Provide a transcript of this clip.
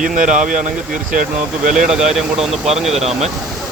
നേരം ആവിയാണെങ്കിൽ തീർച്ചയായിട്ടും നമുക്ക് വിലയുടെ കാര്യം കൂടെ ഒന്ന് പറഞ്ഞു തരാമേ.